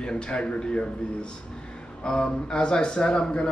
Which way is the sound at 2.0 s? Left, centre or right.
Centre.